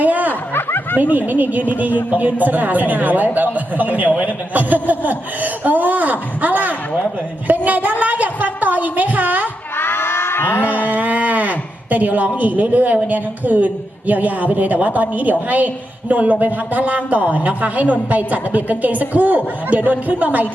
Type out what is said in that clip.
อ่ะไม่หนีบไม่หนีบยืนดีๆยืนสง่าสง่าไว้ ต้องเหนียวไว้นิดนึง เออเอาล่ะ แวบเลย เป็นไงด้านล่างอยากฟังต่ออีกไหมคะ น่าแต่เดี๋ยวร้องอีกเรื่อยๆ วันนี้ทั้งคืน ยาวๆไปเลย แต่ว่าตอนนี้เดี๋ยวให้นนท์ลงไปพักด้านล่างก่อนนะคะ ให้นนท์ไปจัดระเบียบกางเกงสักครู่ เดี๋ยวนนท์ขึ้นมาใหม่.